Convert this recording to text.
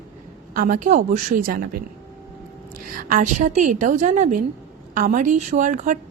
আমাকে অবশ্যই জানাবেন। আর সাথে এটাও জানাবেন আমার এই শোয়ার ঘর।